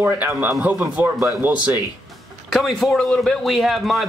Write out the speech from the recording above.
it. I'm hoping for it, but we'll see. Coming forward a little bit, we have my